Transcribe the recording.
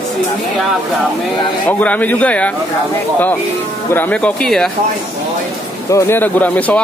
Ini ya gurame. Oh, gurame juga ya. Tuh, gurame koki ya. Tuh, ini ada gurame soa.